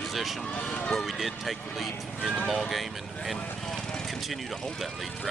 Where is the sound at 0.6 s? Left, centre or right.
Left.